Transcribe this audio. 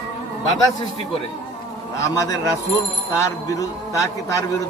বাধা সৃষ্টি করে, আমাদের রাসূল তার বিরুদ্ধে।